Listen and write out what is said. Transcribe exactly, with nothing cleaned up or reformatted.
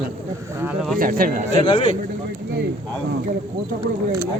పంట పోయింది, టమాటాలు పెట్టినాయి, ఇక్కడ కోత కూడా గురైంది.